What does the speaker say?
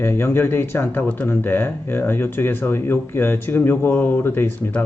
예, 연결되어 있지 않다고 뜨는데, 예, 이쪽에서 지금 요거로 되어 있습니다.